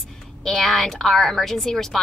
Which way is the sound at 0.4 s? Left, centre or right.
Centre.